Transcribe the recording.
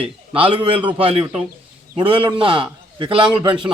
4,000 రూపాయలు ఇవ్వటం, 3,000 ఉన్న వికలాంగుల పెన్షన్.